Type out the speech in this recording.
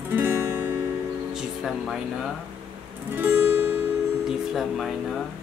G flat minor, D flat minor,